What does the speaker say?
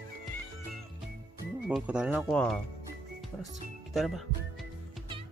응, 먹을 거 달라고 와. 알았어, 기다려봐.